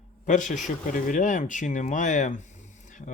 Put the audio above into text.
Перше, що перевіряємо, чи немає.